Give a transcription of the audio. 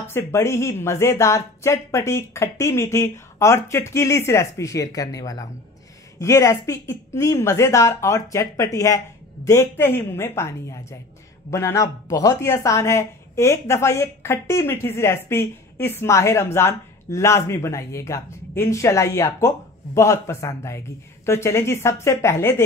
आपसे बड़ी ही मज़ेदार चटपटी खट्टी मीठी और चटकीली सी रेसिपी शेयर करने वाला हूँ। ये रेसिपी इतनी मज़ेदार और चटपटी है, देखते ही मुंह में पानी आ जाए। बनाना बहुत ही आसान है। एक दफ़ा ये खट्टी मीठी सी रेसिपी इस माह रमज़ान लाजमी बनाइएगा, इंशाल्लाह ये आपको बहुत पसंद आएगी। तो चलें जी, सबसे पहले।